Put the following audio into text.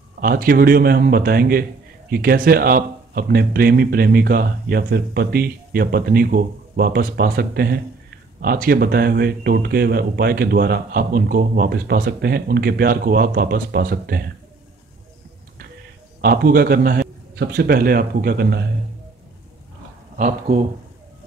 आज के वीडियो में हम बताएंगे कि कैसे आप अपने प्रेमी प्रेमिका या फिर पति या पत्नी को वापस पा सकते हैं। आज के बताए हुए टोटके व उपाय के द्वारा आप उनको वापस पा सकते हैं, उनके प्यार को आप वापस पा सकते हैं। आपको क्या करना है, सबसे पहले आपको क्या करना है, आपको